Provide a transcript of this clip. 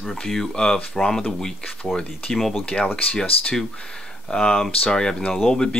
Review of ROM of the Week for the T-Mobile Galaxy S2. Sorry, I've been a little bit